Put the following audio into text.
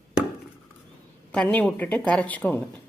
தண்ணி விட்டுட்டு கரைச்சிக்கோங்க.